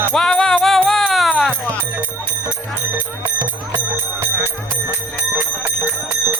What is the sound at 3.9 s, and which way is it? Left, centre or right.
Music, right.